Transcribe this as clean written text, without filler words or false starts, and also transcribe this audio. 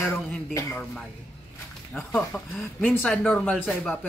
Merong hindi normal. No? Minsan normal sa iba.